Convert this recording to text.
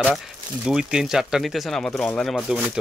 যারা 2, 3, 4টা নিতেছেন আমাদের অনলাইনের মাধ্যমে নিতে।